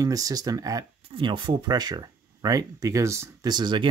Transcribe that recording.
The system at, full pressure, right? Because this is, again,